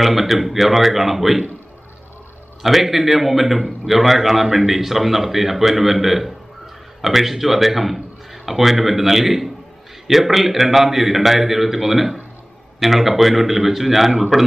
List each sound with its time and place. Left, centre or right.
0.0 s a man's voice: centre
2.6 s a man's voice: centre